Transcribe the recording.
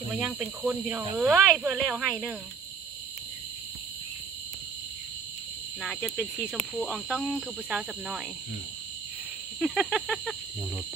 มันยังเป็นคนพี่น้องเอ้ย เพื่อแล้วไฮ่หนึ่ง หน้าจะเป็นสีชมพูอ่องต้องคือผู้สาวส่ำน้อย ยังรถ